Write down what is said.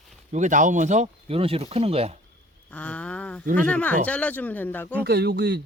요게 나오면서 요런 식으로 크는 거야. 요런 식으로 아, 하나만 안 커. 잘라주면 된다고? 그러니까 여기.